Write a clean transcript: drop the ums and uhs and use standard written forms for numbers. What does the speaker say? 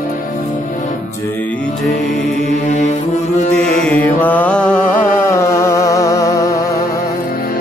Jai Jai Gurudeva.